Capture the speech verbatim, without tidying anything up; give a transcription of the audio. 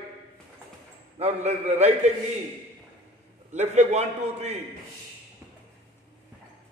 Now right leg knee, left leg one, two, three.